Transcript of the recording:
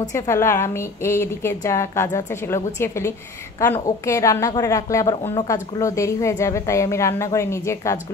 মুছে ফেলো, আর আমি এই এদিকে যা কাজ আছে সেগুলো গুছিয়ে ফেলি, কারণ ওকে রান্নাঘরে রাখলে আবার অন্য কাজগুলো দেরি হয়ে যাবে। তাই আমি রান্নাঘরে নিজের কাজগুলো।